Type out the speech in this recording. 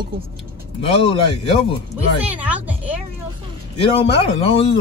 No, like ever. We saying out the area or something. It don't matter. As long as it's